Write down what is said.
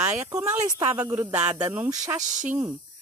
Como ela estava grudada num xaxim,